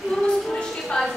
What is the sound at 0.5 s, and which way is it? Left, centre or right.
Music, centre.